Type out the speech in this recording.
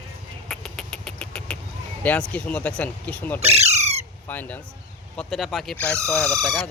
Dance কি সুন্দর দেখছেন, কি সুন্দর dance, fine dance. প্রত্যেকটা পাখির প্রাইস 6000 টাকা।